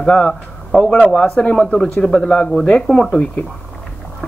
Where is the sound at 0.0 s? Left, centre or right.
Centre.